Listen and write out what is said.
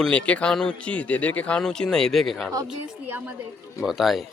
একে খাওয়ানো উচিত, এদেরকে খাওয়ানো উচিত না এদেরকে খাওয়ানো উচিত? অবভিয়াসলি আমাদের। তাই।